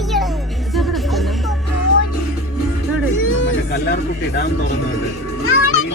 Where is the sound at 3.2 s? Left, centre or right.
Left.